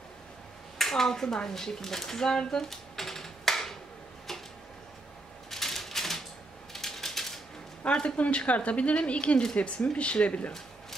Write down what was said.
Altı da aynı şekilde kızardı. Artık bunu çıkartabilirim. İkinci tepsimi pişirebilirim.